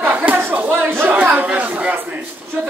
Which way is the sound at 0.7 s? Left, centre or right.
Right.